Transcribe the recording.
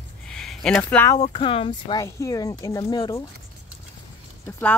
And the flower comes right here in the middle. The flower.